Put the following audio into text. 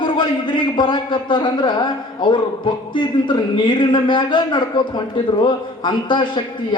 ಗುರುಗಳು ಇದ್ರಿಗೆ ಬರಾಕತ್ತಾರಂದ್ರ ಅವ್ರ ಭಕ್ತಿದಿಂತ್ರ ನೀರಿನ ಮ್ಯಾಗ ನಡ್ಕೋತ ಹೊಂಟಿದ್ರು. ಅಂತ ಶಕ್ತಿ.